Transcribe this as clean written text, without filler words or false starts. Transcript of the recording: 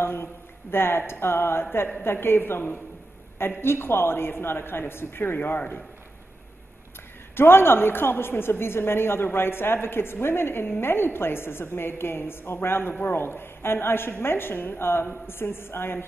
that gave them an equality, if not a kind of superiority. Drawing on the accomplishments of these and many other rights advocates, women in many places have made gains around the world. And I should mention, since I am